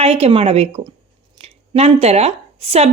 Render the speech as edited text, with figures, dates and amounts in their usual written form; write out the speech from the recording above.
ಆಯ್ಕೆ ಮಾಡಬೇಕು. ನಂತರ.